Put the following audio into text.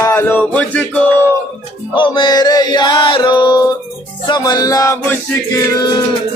लो मुझको ओ मेरे यारो, संभलना मुश्किल।